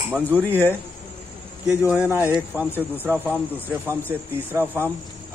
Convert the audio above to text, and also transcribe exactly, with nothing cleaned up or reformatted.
मंजूरी है कि जो है ना एक फार्म से दूसरा फार्म, दूसरे फार्म से तीसरा फार्म।